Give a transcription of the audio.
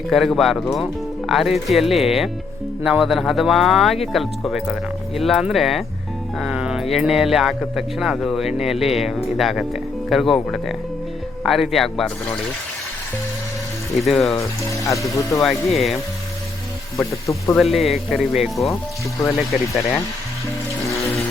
ಕರಗಬಾರ್ದು. ಆ ರೀತಿಯಲ್ಲಿ ನಾವು ಅದನ್ನು ಹದವಾಗಿ ಕಲಸ್ಕೋಬೇಕು ಅದನ್ನು. ಇಲ್ಲಾಂದರೆ ಎಣ್ಣೆಯಲ್ಲಿ ಹಾಕಿದ ತಕ್ಷಣ ಅದು ಎಣ್ಣೆಯಲ್ಲಿ ಇದಾಗತ್ತೆ, ಕರ್ಗೋಗ್ಬಿಡುತ್ತೆ. ಆ ರೀತಿ ಆಗಬಾರ್ದು ನೋಡಿ. ಇದು ಅದ್ಭುತವಾಗಿ, ಬಟ್ ತುಪ್ಪದಲ್ಲಿ ಕರಿಬೇಕು, ತುಪ್ಪದಲ್ಲೇ ಕರೀತಾರೆ.